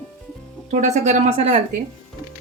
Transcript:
थोडासा गरम मसाला घालते.